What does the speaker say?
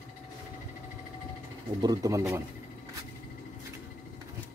Ubrod teman-teman.